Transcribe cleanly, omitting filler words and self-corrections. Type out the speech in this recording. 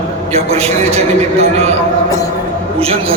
या परिषदेच्या निमित्तानं पूजन झालं.